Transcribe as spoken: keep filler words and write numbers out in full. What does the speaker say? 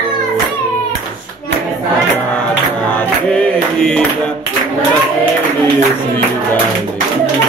Nessa data querida, muita felicidade.